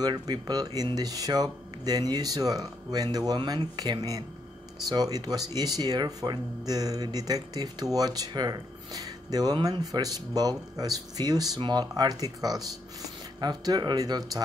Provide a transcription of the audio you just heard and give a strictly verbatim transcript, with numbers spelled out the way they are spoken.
People in the shop than usual when the woman came in, so it was easier for the detective to watch her. The woman first bought a few small articles. After a little time.